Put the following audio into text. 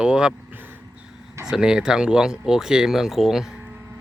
ครับ เสน่ห์ทางหลวงโอเคเมืองโขง